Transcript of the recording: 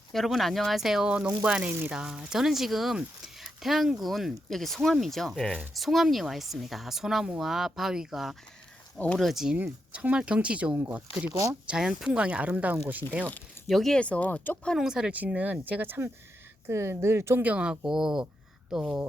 여러분 안녕하세요. 농부아내입니다. 저는 지금 태안군 여기 송암이죠. 예. 송암리에 와 있습니다. 소나무와 바위가 어우러진 정말 경치 좋은 곳, 그리고 자연 풍광이 아름다운 곳인데요. 여기에서 쪽파 농사를 짓는 제가 참 늘 존경하고 또